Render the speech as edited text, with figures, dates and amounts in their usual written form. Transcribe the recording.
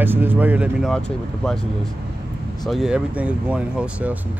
Price of this right here, let me know. I'll tell you what the price of this. So yeah, everything is going in wholesale. Some